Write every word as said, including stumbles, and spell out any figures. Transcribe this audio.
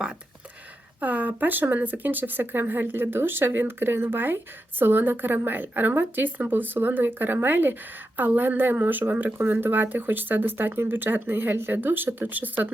Перше, в мене закінчився крем-гель для душа від Greenway «Солона карамель». Аромат дійсно був солоної карамелі, але не можу вам рекомендувати, хоч це достатньо бюджетний гель для душу, тут шістсот.